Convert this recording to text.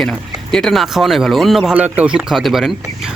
না, তো এটা না খাওয়ানোই ভালো, অন্য ভালো একটা ওষুধ খাওয়াতে পারেন।